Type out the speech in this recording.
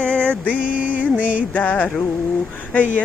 Єдиний дарує.